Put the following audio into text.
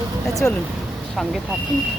তা চলুন সঙ্গে থাকুন।